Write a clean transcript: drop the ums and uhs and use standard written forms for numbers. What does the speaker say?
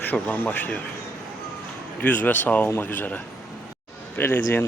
Şuradan başlıyor. Düz ve sağ olmak üzere. Belediyenin